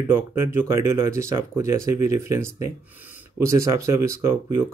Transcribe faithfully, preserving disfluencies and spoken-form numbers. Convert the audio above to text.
Doctor जो cardiologist आपको जैसे भी रेफरेंस दें उस हिसाब से आप इसका उपयोग।